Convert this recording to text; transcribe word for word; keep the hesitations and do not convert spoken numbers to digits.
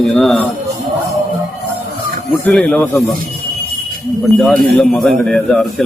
முற்றிலும் இலவசம் தான். பட் ஜாதி இல்லை, மதம் கிடையாது, அரசியல்.